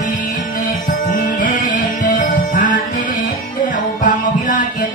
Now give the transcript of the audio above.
Upama bilakin.